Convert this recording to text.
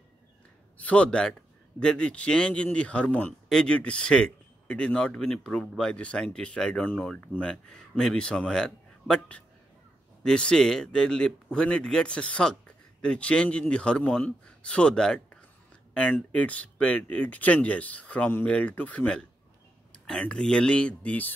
So that there is change in the hormone, as it is said. It is not been proved by the scientists, I don't know, it may be somewhere. But they say that when it gets a shock, there is change in the hormone, so that and it changes from male to female. And really this